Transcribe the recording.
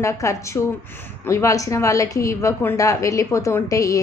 ఖర్చు ఇవ్వాల్సిన వాళ్ళకి ఇవ్వకుండా వెళ్ళిపోతూ ఉంటే.